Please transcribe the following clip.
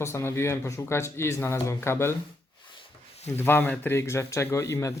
Postanowiłem poszukać i znalazłem kabel. 2 metry grzewczego i metr.